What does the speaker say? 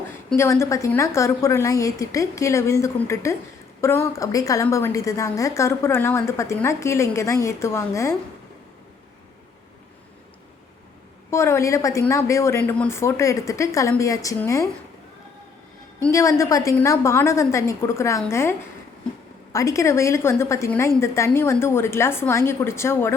இங்கே வந்து பார்த்திங்கன்னா கற்பூரம்லாம் ஏற்றிட்டு கீழே விழுந்து கும்பிட்டுட்டு அப்புறம் அப்படியே கிளம்ப வேண்டியது தாங்க. கற்பூரம்லாம் வந்து பார்த்திங்கன்னா கீழே இங்கே தான் ஏற்றுவாங்க. போகிற வழியில் பார்த்திங்கன்னா அப்படியே ஒரு 2-3 ஃபோட்டோ எடுத்துகிட்டு கிளம்பியாச்சுங்க. இங்கே வந்து பார்த்திங்கன்னா பானகம் தண்ணி கொடுக்குறாங்க. அடிக்கிற வெயிலுக்கு வந்து பார்த்திங்கன்னா இந்த தண்ணி வந்து ஒரு கிளாஸ் வாங்கி குடித்தா உடம்பு.